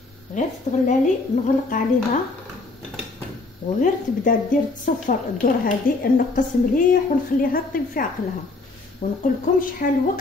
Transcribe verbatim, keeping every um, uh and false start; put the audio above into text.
غير تتغلى لي نغلق عليها، وغير تبدا دير تصفر الدور هذه نقص مليح ونخليها تطيب في عقلها. ونقول لكم شحال وقت.